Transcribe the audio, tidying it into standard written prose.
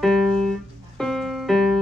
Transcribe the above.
(no speech)